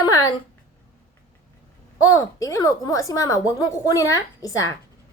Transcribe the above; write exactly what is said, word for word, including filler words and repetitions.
Naman. Oh, tingnan mo, kumuha si mama. Huwag mong kukunin ha. Isa.